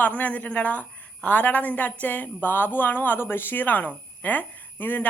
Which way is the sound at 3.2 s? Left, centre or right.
Left.